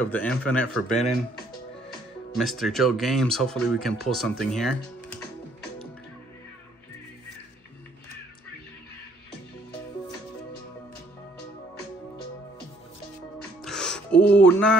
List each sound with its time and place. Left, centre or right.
0.0 s speech: centre
2.3 s speech: centre
13.6 s music: centre